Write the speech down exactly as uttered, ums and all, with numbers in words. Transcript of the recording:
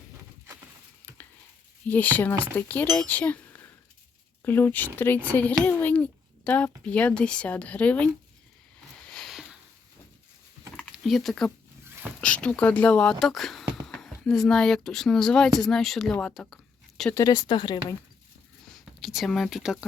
Є ще в нас такі речі. Ключ тридцять гривень та п'ятдесят гривень. Є така штука для латок. Не знаю, як точно називається, знаю, що для латок. чотириста гривень. Кіця в мене тут така.